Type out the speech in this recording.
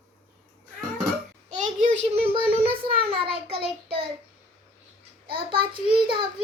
एक दिवशी मी बनूनच राहणार आहे कलेक्टर. पाचवी, दहावी.